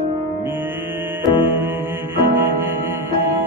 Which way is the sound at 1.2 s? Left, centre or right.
Centre.